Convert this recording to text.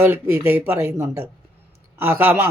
ഭഗവത്ഗീതയിൽ പറയുന്നുണ്ട്. അഹം.